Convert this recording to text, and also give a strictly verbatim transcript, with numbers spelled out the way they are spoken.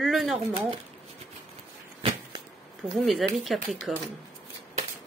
Lenormand pour vous, mes amis Capricornes.